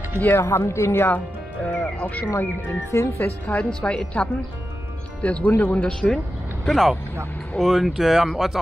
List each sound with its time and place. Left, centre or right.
0.4 s speech: left
1.1 s speech: left
2.7 s speech: left
3.2 s a woman's voice: left
3.8 s speech: centre
5.9 s speech: centre